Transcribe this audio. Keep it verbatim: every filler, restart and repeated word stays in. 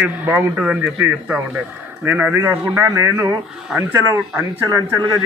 బాగుంటుందని చెప్పి చెప్తా ఉండే. నేను అది కాకుండా నేను అంచెల అంచెలంచెలుగా.